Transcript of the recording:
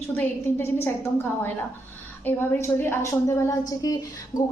শুধু এই তিনটে জিনিস একদম খাওয়া হয় না, এভাবেই চলি। আর সন্ধ্যেবেলা হচ্ছে কি।